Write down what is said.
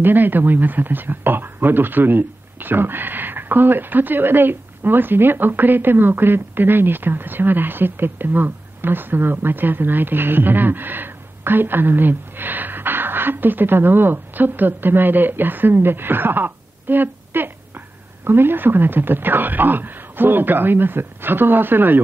出ないと思います、私は。あ、割と普通に来ちゃう。こう途中までもしね、遅れても遅れてないにしても途中まで走ってっても、もしその待ち合わせの相手がいたら、あのね、はってしてたのをちょっと手前で休んでってやって、ごめんね遅くなっちゃったってこういう方だと思います。悟らせないよ。